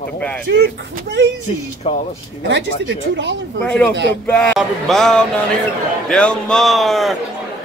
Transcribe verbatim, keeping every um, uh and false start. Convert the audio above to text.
The bat. Dude, crazy. Jesus, Carlos. And I just did a two dollar version of that. Right off the bat. Robert Bow down here, Del Mar.